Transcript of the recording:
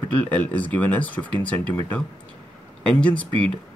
L is given as 15 cm. Engine speed